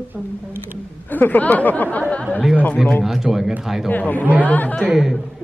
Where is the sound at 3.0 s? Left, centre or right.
Centre.